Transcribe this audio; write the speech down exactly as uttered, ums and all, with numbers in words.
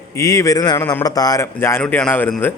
ഈ വരുന്നതാണ് നമ്മുടെ താരം ജാനൂട്ടിയാണ് ആ വരുന്നത്.